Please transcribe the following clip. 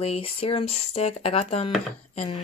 Serum Stick. I got them in